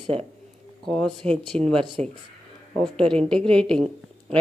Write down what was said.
Cos h inverse x. After integrating